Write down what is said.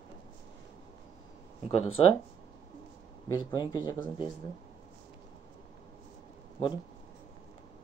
Muqaddasoy, berib qo'ying ko'zga qizim tezda. Bo'ling.